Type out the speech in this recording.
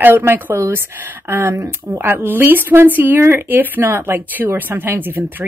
Out my clothes at least once a year, if not like two or sometimes even three.